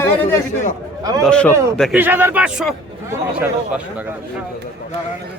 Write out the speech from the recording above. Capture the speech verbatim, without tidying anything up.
দর্শক দেখেন, বিশ হাজার পাঁচশো। বিশ হাজার পাঁচশো টাকা।